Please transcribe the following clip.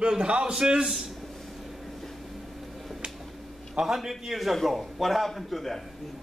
Build houses 100 years ago. What happened to them?